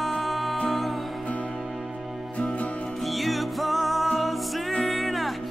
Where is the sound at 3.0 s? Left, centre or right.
Centre.